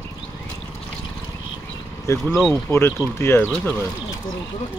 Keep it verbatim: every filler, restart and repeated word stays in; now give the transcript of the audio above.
এগুলো উপরে তুলতে হয়, বুঝতে পারলেন? উপরে উপরে।